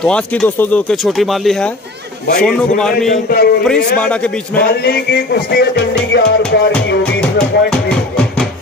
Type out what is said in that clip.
तो आज की दोस्तों जो कि छोटी माली है सोनू कुमारमी प्रिंस बाड़ा के बीच में। माली की कुश्ती है, डंडी की आर पार की होगी, इसमें पॉइंट नहीं होगा।